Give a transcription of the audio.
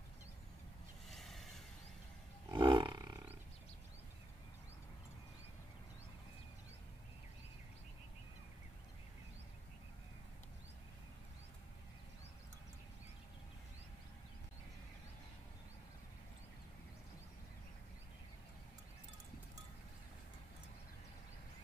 (no speech)